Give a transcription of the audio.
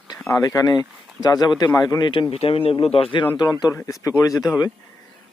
আর এখানে যা যাবতীয় মাইক্রোনিউট্রিয়েন্ট, ভিটামিন এগুলো 10 দিন অন্তর অন্তর স্প্রে করে যেতে হবে।